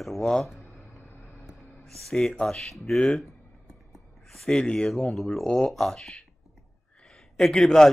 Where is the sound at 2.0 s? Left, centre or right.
Centre.